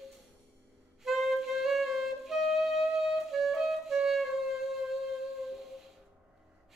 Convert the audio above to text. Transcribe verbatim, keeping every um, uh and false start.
(no speech)